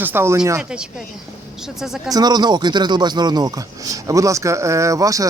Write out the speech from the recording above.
Ставлення. Чекайте, чекайте. Що це за канал? Це "Народне око", інтернет-телебачення "Народне око". Будь ласка, ваше